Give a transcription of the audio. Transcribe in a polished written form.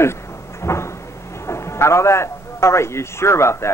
Got all that? Alright, you sure about that?